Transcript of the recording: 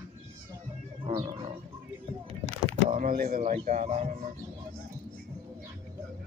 I don't know. I'm gonna leave it like that. I don't know.